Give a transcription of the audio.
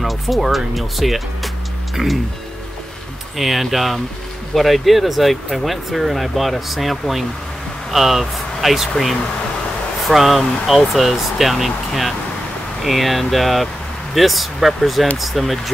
104 and you'll see it. And what I did is I went through and I bought a sampling of ice cream from Ulta's down in Kent, and this represents the